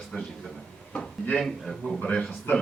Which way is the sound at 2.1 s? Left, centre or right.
Left.